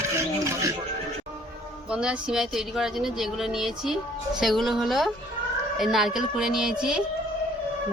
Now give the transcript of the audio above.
বন্ধুরা, সিমাই তৈরি করার জন্য যেগুলো নিয়েছি সেগুলো হলো এই নারকেল কুড়ে নিয়েছি।